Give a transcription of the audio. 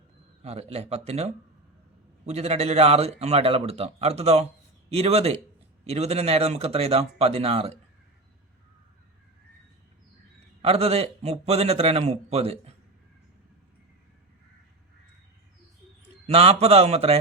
6 അല്ലേ? 10-നും പൂജ്യത്തിനിടയിൽ ഒരു 6 നമ്മൾ അടയാളപ്പെടുത്താം. അടുത്തതോ 20. 20-ന് നേരെ നമുക്ക് എത്ര എഴുതാം? 16. അടുത്തത് 30-ന് എത്രയാണ്? 30. 40 ആകുമ്പോൾ എത്ര?